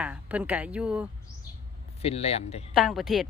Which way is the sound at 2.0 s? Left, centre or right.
Left.